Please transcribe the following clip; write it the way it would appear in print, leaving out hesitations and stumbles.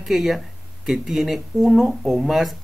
Aquella que tiene uno o más